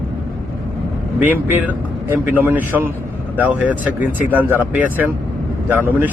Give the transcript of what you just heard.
বিএনপির MP nomination দেওয়া হয়েছে, গ্রিন সিগন্যাল যারা পেয়েছেন, যারা নমিনেশন।